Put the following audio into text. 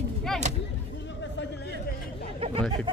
Vai ficar.